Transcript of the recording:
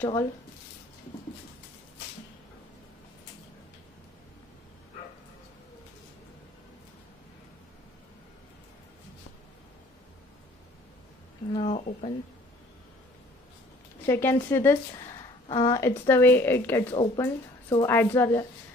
Now open. So you can see this, it's the way it gets open. So ads are there.